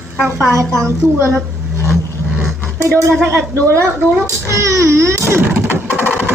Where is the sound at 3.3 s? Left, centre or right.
Right.